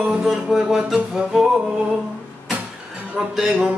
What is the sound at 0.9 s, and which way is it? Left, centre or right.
Music, centre.